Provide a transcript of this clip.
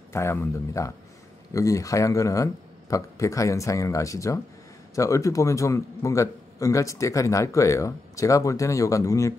다이아몬드입니다. 여기 하얀 거는 백화 현상이라는 거 아시죠? 자, 얼핏 보면 좀 뭔가 은갈치 때깔이 날 거예요. 제가 볼 때는 여기가 눈일